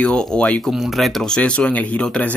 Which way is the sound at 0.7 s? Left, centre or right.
Centre.